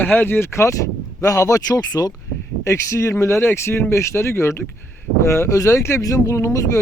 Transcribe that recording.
Her yer kar ve hava çok soğuk. Eksi 20'leri, eksi 25'leri gördük. Özellikle bizim bulunduğumuz bölge.